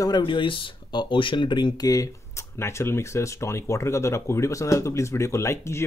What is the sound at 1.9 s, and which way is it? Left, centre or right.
Speech, left.